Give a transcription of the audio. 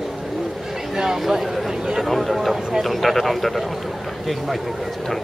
No, but Yeah, you might think that's.